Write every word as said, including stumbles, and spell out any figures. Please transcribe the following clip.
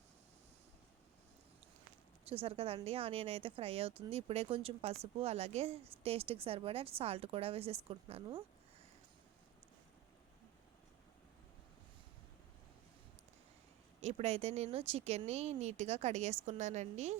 చూసారు కదండి, ఆనియన్ అయితే ఫ్రై అవుతుంది. ఇప్పుడే కొంచెం పసుపు అలాగే టేస్ట్కి సరిపడా సాల్ట్ కూడా వేసేసుకుంటున్నాను. ఇప్పుడైతే నేను చికెన్ని నీట్గా కడిగేసుకున్నానండి.